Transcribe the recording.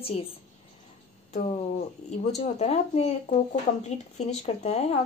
चीज़। तो वो जो होता है ना, अपने कोक को कंप्लीट फिनिश करता है। और।